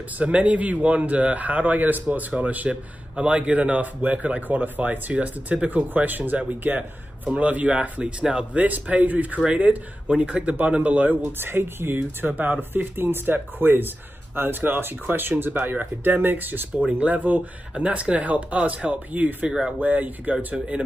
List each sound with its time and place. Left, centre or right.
0.2 s a man's voice: right
11.3 s a man's voice: right
16.7 s a man's voice: right
20.5 s speech: right